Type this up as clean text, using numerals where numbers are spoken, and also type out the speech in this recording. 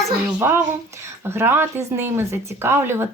Свою увагу, грати з ними, зацікавлювати.